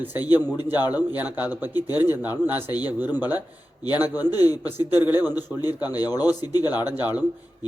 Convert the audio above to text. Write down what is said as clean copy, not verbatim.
செய்ய முடிஞ்சாலும் எனக்கு அதை பற்றி தெரிஞ்சிருந்தாலும் நான் செய்ய விரும்பலை. எனக்கு வந்து இப்போ சித்தர்களே வந்து சொல்லியிருக்காங்க, எவ்வளோ சித்திகள் அடைஞ்சாலும்.